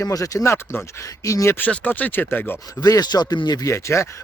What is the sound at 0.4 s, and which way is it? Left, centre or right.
Speech, left.